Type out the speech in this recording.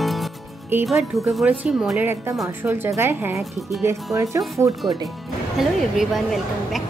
এইবার ঢুকে পড়েছি মলের একদম আসল জায়গায়। হ্যাঁ, ঠিকই গেস করেছো, ফুড কোর্টে। Hello everyone, welcome back.